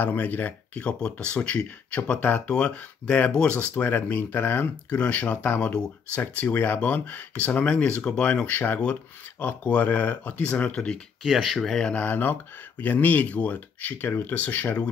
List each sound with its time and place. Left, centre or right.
0.0 s speech: left
0.8 s speech: centre
2.1 s speech: left
2.5 s speech: left
3.8 s speech: left
4.8 s speech: left
7.7 s speech: centre; by 10.5 s left
10.5 s speech: centre
11.2 s speech: centre
11.9 s speech: left